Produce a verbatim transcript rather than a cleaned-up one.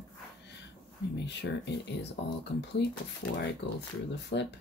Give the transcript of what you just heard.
Let me make sure it is all complete before I go through the flip.